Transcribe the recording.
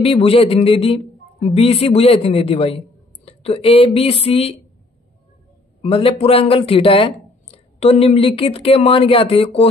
B भुजा इतनी दे दी, BC भुजा इतनी दे दी भाई, तो ABC मतलब पूरा एंगल थीटा है। तो निम्नलिखित के मान क्या थे?